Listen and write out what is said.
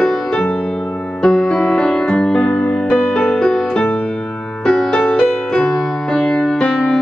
(no speech)